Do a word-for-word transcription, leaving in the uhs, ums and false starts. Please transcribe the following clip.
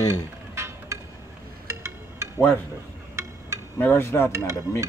Watch this. Me go start in the big.